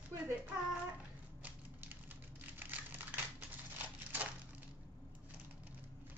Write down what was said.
Exquisite pack.